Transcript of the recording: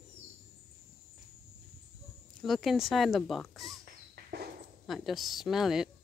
Look inside the box. Not just smell it.